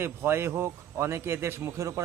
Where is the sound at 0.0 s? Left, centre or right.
Right.